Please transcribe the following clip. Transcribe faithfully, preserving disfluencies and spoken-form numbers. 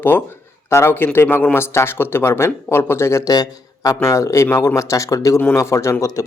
তারাও কিন্তু এই মাগুর মাছ চাষ করতে পারবেন। অল্প জায়গাতে আপনারা এই মাগুর মাছ চাষ করে দ্বিগুণ মুনাফা অর্জন করতে।